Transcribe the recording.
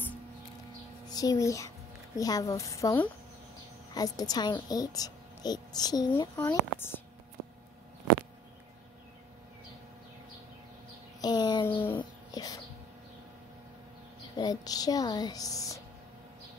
See, we have a phone, has the time 8:18 on it. And if it adjusts,